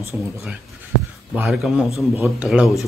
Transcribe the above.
मौसम हो रखा है, बाहर का मौसम बहुत तगड़ा हो चुका।